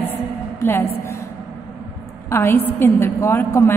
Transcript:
Pledge. I, Supinder Kaur.